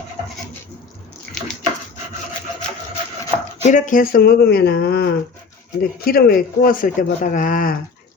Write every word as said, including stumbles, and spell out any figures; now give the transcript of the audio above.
이렇게 해서 먹으면은 기름에 구웠을 때보다가.